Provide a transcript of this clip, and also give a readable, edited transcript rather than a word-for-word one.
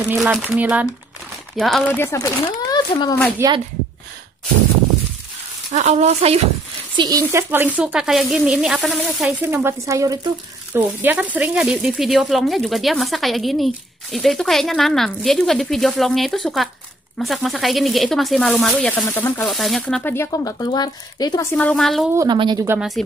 Cemilan-cemilan. Ya Allah, dia sampai ingat sama Mama Jiad. Ya Allah, sayur si Inces paling suka kayak gini. Ini apa namanya, caisim yang buat di sayur itu. Tuh, dia kan seringnya di video vlognya juga dia masak kayak gini. Itu kayaknya nanam. Dia juga di video vlognya itu suka masak-masak kayak gini. Dia itu masih malu-malu ya teman-teman kalau tanya kenapa dia kok nggak keluar. Dia itu masih malu-malu, namanya juga masih.